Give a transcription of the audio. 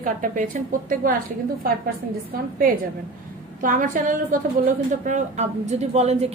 কার্ডটা পেয়েছেন, প্রত্যেকবার আসলে কিন্তু 5% ডিসকাউন্ট পেয়ে যাবেন। তো আমার চ্যানেলের কথা বললেও কিন্তু আপনারা যদি বলেন যে।